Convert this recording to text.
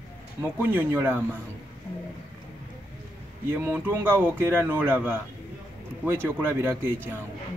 Mu kunnyonnyola amangu, ye muntu nga wookeera n'olaba, nkuwa ekyokulabirako ekyangu.